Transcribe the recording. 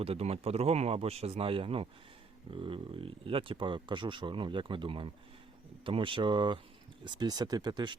Буде думати по-другому або ще знає. Ну, я типа кажу, що, ну, як ми думаємо. Тому що з 55